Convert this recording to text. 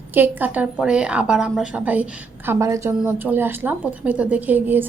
Cake কাটার পরে আবার আমরা সবাই খাবারের জন্য চলে আসলাম। প্রথমে তো দেখে গিয়েছি।